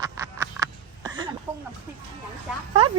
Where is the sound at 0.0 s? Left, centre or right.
Centre.